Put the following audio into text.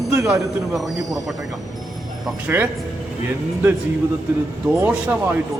കാര്യത്തിനും ഇറങ്ങി പുറപ്പെട്ടേക്കാം. പക്ഷേ എന്റെ ജീവിതത്തിൽ ദോഷമായിട്ടുള്ള